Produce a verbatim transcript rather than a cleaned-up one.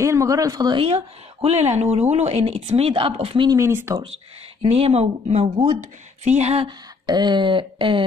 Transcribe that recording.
إيه المجرة الفضائية؟ كل اللي هنقوله له ان it's made up of many many stars، ان هي موجود فيها آه، آه.